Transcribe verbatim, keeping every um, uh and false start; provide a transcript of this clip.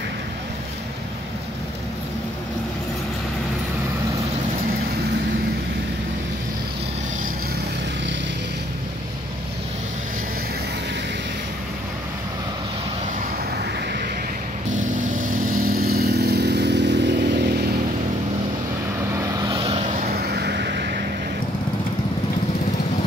(no speech)